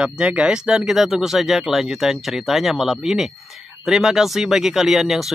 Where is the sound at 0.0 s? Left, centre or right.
Right.